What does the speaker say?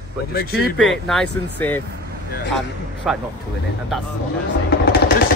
But just keep it nice and safe and try not to in it. And that's what I'm saying. Just